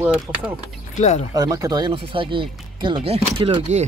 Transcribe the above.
Puede haber pasado. Claro. Además que todavía no se sabe qué es lo que es. ¿Qué es lo que es?